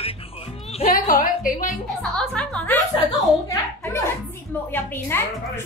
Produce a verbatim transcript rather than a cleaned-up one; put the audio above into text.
你睇佢幾威。其實我想講咧，成日都我嘅。喺呢個節目入邊咧。